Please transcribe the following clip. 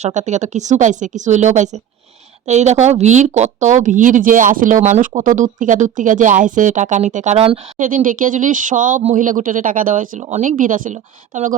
সরকার থেকে তো কিছু পাইছে, কিছু হইলেও পাইছে। তো এই দেখো ভিড়, কত ভিড় যে আসিল, মানুষ কত দূর থেকে দূর থেকে যে আইছে টাকা নিতে। কারণ সেদিন ঢেকিয়াজুলির সব মহিলা গুটের টাকা দেওয়া হয়েছিল, অনেক ভিড় আছিল। তো আমরা।